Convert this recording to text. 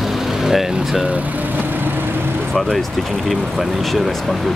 And the father is teaching him financial responsibility.